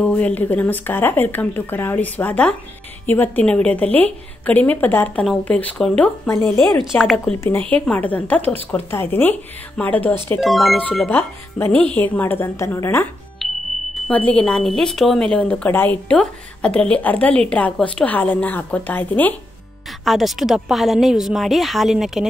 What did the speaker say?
ಎಲ್ರಿಗೂ ನಮಸ್ಕಾರ. Welcome to ಕರಾವಳಿ ಸ್ವಾದ. ಇವತ್ತಿನ ವಿಡಿಯೋದಲ್ಲಿ ಕಡಿಮೆ ಪದಾರ್ಥನ ಉಪಯೋಗಿಸ್ಕೊಂಡು ಮನೆಯಲ್ಲೇ ರುಚಿಯಾದ ಕುಲ್ಪಿನ ಹೇಗೆ ಮಾಡೋದು ಅಂತ ತೋರಿಸ್ಕೊಡ್ತಾ ಇದ್ದೀನಿ. ಮಾಡೋದು ಅಷ್ಟೇ ತುಂಬಾ ಸುಲಭ. ಬನ್ನಿ ಹೇಗೆ ಮಾಡೋದು ಅಂತ ನೋಡೋಣ. ಮೊದಲಿಗೆ ನಾನಿಲ್ಲಿ ಸ್ಟೋವ್ ಮೇಲೆ ಒಂದು ಕಡಾಯಿ ಇಟ್ಟು ಅದರಲ್ಲಿ ಅರ್ಧ ಲೀಟ್ರ್ ಆಗುವಷ್ಟು ಹಾಲನ್ನು ಹಾಕೋತಾ ಇದ್ದೀನಿ. ಆದಷ್ಟು ದಪ್ಪ ಹಾಲನ್ನೇ ಯೂಸ್ ಮಾಡಿ. ಹಾಲಿನ ಕೆನೆ.